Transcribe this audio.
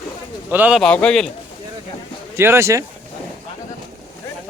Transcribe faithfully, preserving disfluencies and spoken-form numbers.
ओ दादा, भाव काय गेले? तेराशे.